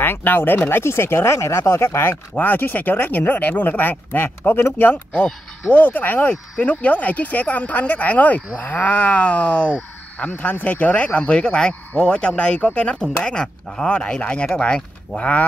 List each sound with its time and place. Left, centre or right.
0.0 s speech: left
2.3 s speech: left
11.1 s speech: left